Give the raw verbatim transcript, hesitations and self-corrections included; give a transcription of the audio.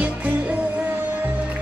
ゆく。